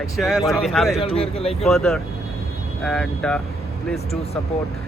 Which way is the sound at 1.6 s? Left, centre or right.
Centre.